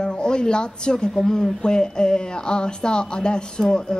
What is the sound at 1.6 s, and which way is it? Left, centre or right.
Speech, left.